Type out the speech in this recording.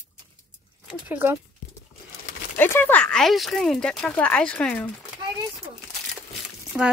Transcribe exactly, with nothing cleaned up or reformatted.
It's pretty good. It tastes like ice cream, dark chocolate ice cream. Try this one.